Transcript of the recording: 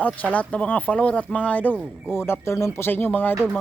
Out sa lahat ng mga follower at mga idol. Good afternoon po sa inyo mga idol.